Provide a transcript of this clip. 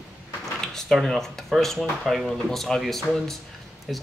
Starting off with the first one, probably one of the most obvious ones, is